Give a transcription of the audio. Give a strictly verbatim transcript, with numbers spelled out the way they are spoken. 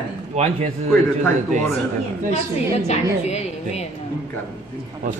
完全是会的太多了，在自己的感觉里面。音感。我。